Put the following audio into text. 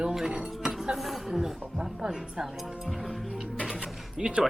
내용을 설명 듣는 거고 한 번 이사회. 이게 진짜.